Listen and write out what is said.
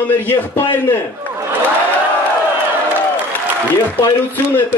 Մեր եղբայրն է։ Եղբայրություն է։